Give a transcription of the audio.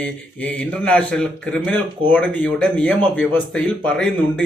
ഈ international criminal കോടതിയുടെ നിയമവ്യവസ്ഥയിൽ പറയുന്നുണ്ട്.